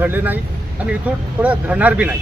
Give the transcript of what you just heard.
घडले नाही आणि इथून पुढं घडणार बी नाही.